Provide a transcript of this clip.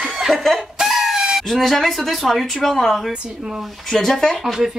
Je n'ai jamais sauté sur un youtubeur dans la rue. Si, moi oui. Tu l'as déjà fait? Quand j'ai fait